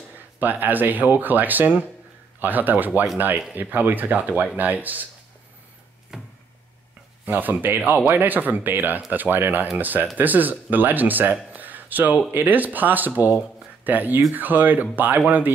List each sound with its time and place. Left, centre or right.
0.4 s speech: right
6.1 s a sound: centre
7.2 s speech: right